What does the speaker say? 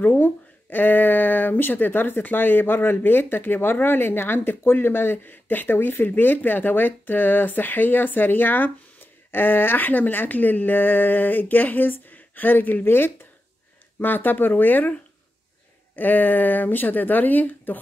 مش هتقدري تطلعي بره البيت تاكلي بره، لأن عندك كل ما تحتويه في البيت بادوات صحية سريعة، أحلى من الأكل الجاهز خارج البيت. مع Tupperware مش هتقدري.